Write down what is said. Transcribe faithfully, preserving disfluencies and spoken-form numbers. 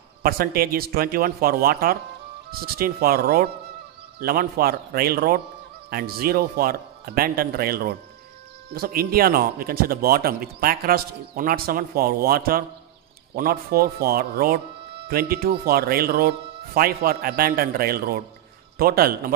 Percentage is twenty-one for water, sixteen for road, eleven for railroad, and zero for abandoned railroad. Because of India now, we can see the bottom with packraft one oh seven for water, one oh four for road, twenty-two for railroad, five for abandoned railroad. Total number